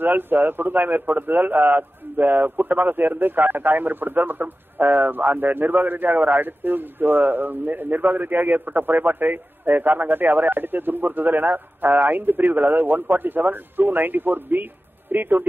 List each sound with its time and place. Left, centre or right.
0.0 s a man's voice: right